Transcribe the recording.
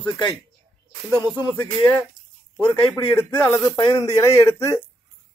முசுக்கை. இந்த முசுமுசுக்கையை ஒரு கைப்பிடி எடுத்து அல்லது 15 இலையை எடுத்து.